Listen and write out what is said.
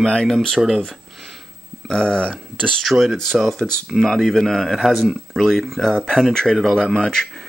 Magnum sort of destroyed itself. It's not even, it hasn't really penetrated all that much.